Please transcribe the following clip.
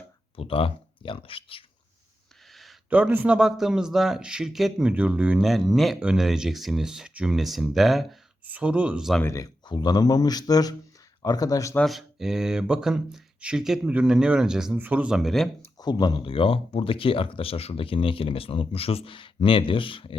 Bu da yanlıştır. Dördüncüsüne baktığımızda şirket müdürlüğüne ne önereceksiniz cümlesinde soru zamiri kullanılmamıştır. Arkadaşlar bakın şirket müdürüne ne öğreneceksiniz soru zamiri kullanılıyor. Buradaki arkadaşlar şuradaki ne kelimesini unutmuşuz. Nedir?